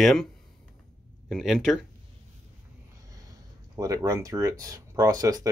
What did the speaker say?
And enter. Let it run through its process there.